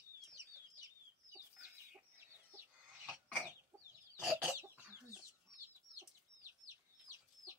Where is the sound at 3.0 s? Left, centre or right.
Centre.